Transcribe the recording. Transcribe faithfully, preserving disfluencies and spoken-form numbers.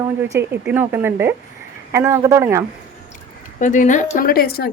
ചോദിച്ച് എത്തി നോക്കുന്നുണ്ട്. എന്നാൽ നമുക്ക് തുടങ്ങാം. അപ്പോൾ ഇതിന് നമ്മൾ ടേസ്റ്റ് നോക്കി.